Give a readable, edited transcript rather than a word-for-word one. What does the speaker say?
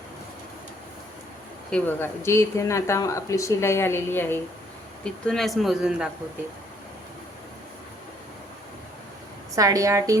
हे बघा, जे इथे ना आता आपली शिलाई आलेली आहे तिथूनच मोजून दाखवते. 8.5.